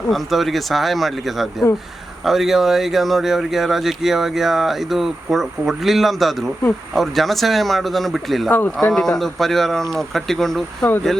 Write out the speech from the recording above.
ಅಂಥವರಿಗೆ ಸಹಾಯ ಮಾಡಲಿಕ್ಕೆ ಸಾಧ್ಯ. ಅವರಿಗೆ ಈಗ ನೋಡಿ, ಅವರಿಗೆ ರಾಜಕೀಯವಾಗಿ ಇದು ಕೊಡ್ಲಿಲ್ಲ ಅಂತಾದ್ರೂ ಅವ್ರು ಜನಸೇವೆ ಮಾಡುವುದನ್ನು ಬಿಟ್ಲಿಲ್ಲ. ಆ ಒಂದು ಪರಿವಾರವನ್ನು ಕಟ್ಟಿಕೊಂಡು.